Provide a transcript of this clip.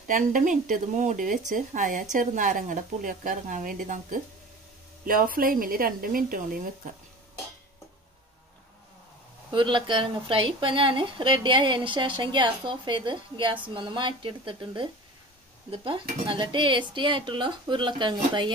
2 minute ഇത് മൂടി വെച്ച് ആയ ചെറുനാരങ്ങയുടെ പുളിയൊക്കെ ഇറങ്ങാൻ വേണ്ടി നമുക്ക് ലോ ഫ്ലെയിമിൽ 2 മിനിറ്റ് കൂടി വെക്കാം. ഉരുളക്കിഴങ്ങ് ഫ്രൈ ഇപ്പം ഞാൻ റെഡി ആയതിന് ശേഷം ഗ്യാസ് ഓഫ് ചെയ്ത് ഗ്യാസ് വന്ന് മാറ്റിയെടുത്തിട്ടുണ്ട്. ഇതിപ്പോൾ നല്ല ടേസ്റ്റി ആയിട്ടുള്ള ഉരുളക്കിഴങ്ങ് ഫ്രൈ.